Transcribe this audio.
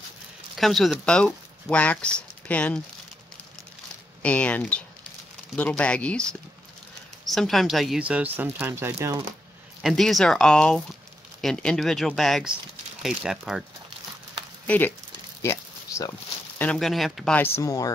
Comes with a boat, wax, pen, and little baggies. Sometimes I use those, sometimes I don't. And these are all in individual bags. Hate that part. Hate it. Yeah, so. And I'm going to have to buy some more.